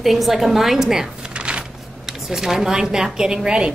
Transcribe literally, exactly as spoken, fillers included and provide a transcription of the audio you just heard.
Things like a mind map. This was my mind map getting ready.